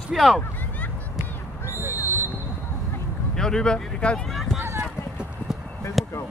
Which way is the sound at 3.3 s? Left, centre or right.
Centre.